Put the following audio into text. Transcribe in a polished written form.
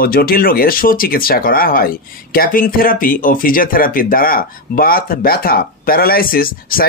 জটিল রোগের সুচিকিৎসা করা হয়। ক্যাপিং থেরাপি ও ফিজিওথেরাপির দ্বারা বাত, ব্যথা, প্যারালাইসিস,